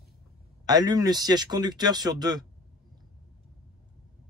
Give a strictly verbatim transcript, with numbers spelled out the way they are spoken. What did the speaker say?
Allume le siège conducteur sur deux.